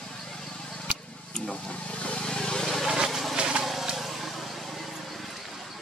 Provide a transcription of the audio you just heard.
នោះ។